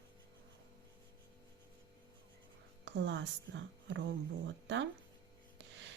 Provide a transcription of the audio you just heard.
Класна робота.